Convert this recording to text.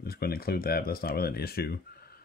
Just going to include that, but that's not really an issue.